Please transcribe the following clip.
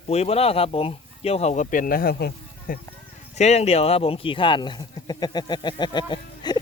ปุ๋ยบ่เนาะครับผมเกี่ยวเขาก็เป็นนะครับ เสียอย่างเดียวครับผมขี่ข้าน